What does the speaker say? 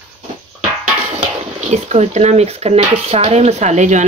इसको इतना मिक्स करना है कि सारे मसाले जो है।